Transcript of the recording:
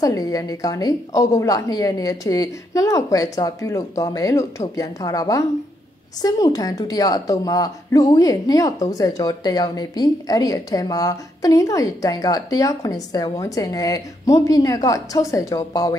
14ရက်နေ့ကနေဩဂုတ်လ2ရက်နေ့အထိနှစ်လခွဲကြာပြုလုပ်သွားမယ်လို့ထုတ်ပြန်ထားတာပါ။စစ်မှုထမ်းဒုတိယအသုတ်မှာလူဦးရေ230ကျော်တက်ရောက်နေပြီးအဲ့ဒီအထဲမှာတနင်္သာရီတိုင်းက180ဝန်းကျင်နဲ့မွန်ပြည်နယ်က60ကျော်ပါဝင်